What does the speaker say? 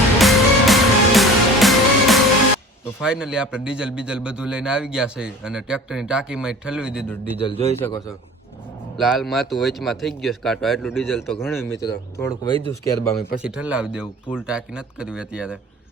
તો ફાઇનલી આપણે ડીઝલ બીઝલ બધું લઈને આવી ગયા છે અને ટ્રેક્ટરની ટાંકીમાં ઠલવી દીધું ડીઝલ, જોઈ શકો છો. લાલ માતું વચમાં થઈ ગયો છે કાંટો. એટલું ડીઝલ તો ઘણું મિત્રો, થોડુંક વધ્યું છે કેરબામાં, પછી ઠલાવી દેવું, ફૂલ ટાંકી નથી કરવી અત્યારે.